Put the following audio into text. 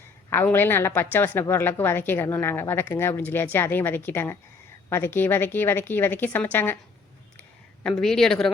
அவங்களையும் நல்லா பச்சை வாசனை போகிற அளவுக்கு வதக்கிக்கணும். நாங்கள் வதக்குங்க அப்படின்னு சொல்லியாச்சு. அதையும் வதக்கிட்டாங்க. வதக்கி வதக்கி வதக்கி வதக்கி சமைச்சாங்க. நம்ம வீடியோ எடுக்கிறவங்க.